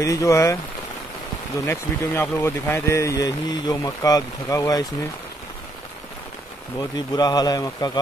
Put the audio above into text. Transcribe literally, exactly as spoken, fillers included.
जो है जो नेक्स्ट वीडियो में आप लोगों को दिखाए थे, यही जो मक्का थका हुआ है, इसमें बहुत ही बुरा हाल है मक्का का।